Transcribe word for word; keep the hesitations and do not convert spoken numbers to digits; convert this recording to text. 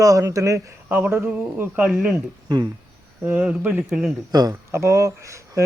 ഉദാഹരണത്തിന് അവിടെ ഒരു കല്ലുണ്ട്, ഉം. ഏഹ് ഒരു ബലിക്കല്ലുണ്ട്. ആ. അപ്പോൾ.